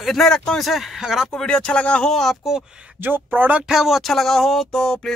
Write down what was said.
इतना ही रखता हूँ इसे। अगर आपको वीडियो अच्छा लगा हो, आपको जो प्रोडक्ट है वो अच्छा लगा हो तो प्लीज़।